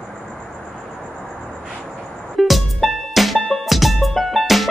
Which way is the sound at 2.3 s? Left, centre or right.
Centre.